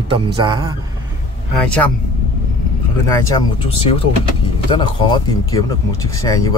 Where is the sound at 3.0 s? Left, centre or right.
Centre.